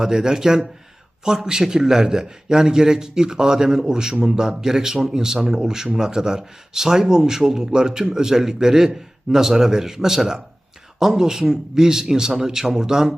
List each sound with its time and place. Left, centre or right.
0.0 s a man's voice: centre